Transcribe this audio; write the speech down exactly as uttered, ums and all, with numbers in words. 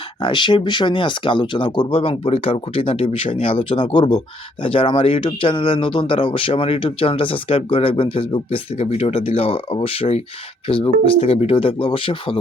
সেই বিষয় নিয়ে আজকে আলোচনা করব এবং পরীক্ষার খুঁটিনাটি বিষয় নিয়ে আলোচনা করব। তাই যারা আমার ইউটিউব চ্যানেলে নতুন, তারা অবশ্যই আমার ইউটিউব চ্যানেলটা সাবস্ক্রাইব করে রাখবেন। ফেসবুক পেজ থেকে ভিডিওটা দিলে অবশ্যই, ফেসবুক পেজ থেকে ভিডিও দেখলে অবশ্যই ফলো।